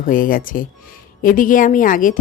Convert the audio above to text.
হয়ে গেছে। এদিকে আমি আগে।